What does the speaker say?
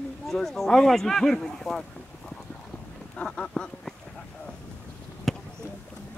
Joci 9 Acum, vârf. 4.